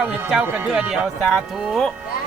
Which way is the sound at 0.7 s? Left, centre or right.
Centre.